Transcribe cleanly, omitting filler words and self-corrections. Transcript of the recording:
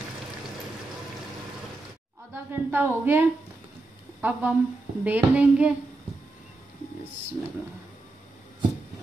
आधा घंटा हो गया, अब हम बेल लेंगे। बिस्मिल्लाह।